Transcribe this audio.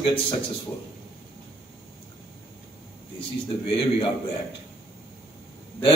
Get successful. This is the way we have to act.